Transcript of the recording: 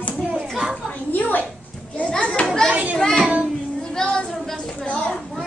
I knew it. That's her best friend. Isabella's her best friend.